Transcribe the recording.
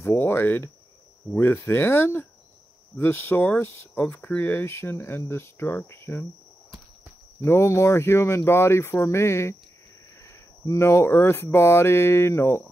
Void within the source of creation and destruction. No more human body for me. No earth body, no.